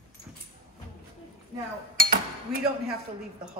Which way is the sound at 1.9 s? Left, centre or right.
Right.